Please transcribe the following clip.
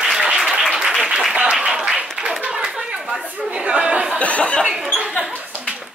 설명 맞습니다.